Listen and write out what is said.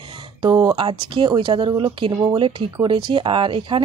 তো আজকে ওই চাদরগুলো কিনবো বলে ঠিক করেছি। আর এখানে।